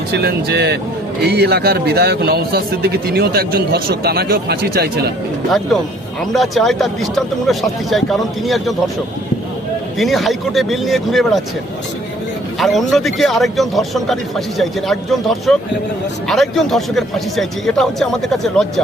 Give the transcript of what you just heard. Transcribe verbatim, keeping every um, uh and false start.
বলছিলেন যে এই এলাকার বিধায়ক নওশাদ সিদ্দিকী তিনিও তো একজন ধর্ষক, তানাকেও ফাঁসি চাইছেন আপনি। একদম, আমরা চাই তার দৃষ্টান্তমূলক শাস্তি চাই, কারণ তিনি একজন ধর্ষক। তিনি হাইকোর্টে বেল নিয়ে ঘুরে বেড়াচ্ছেন, আর অন্যদিকে আরেকজন ধর্ষণকারীর ফাঁসি চাইছেন। একজন ধর্ষক আরেকজন ধর্ষকের ফাঁসি চাইছে, এটা হচ্ছে আমাদের কাছে লজ্জা।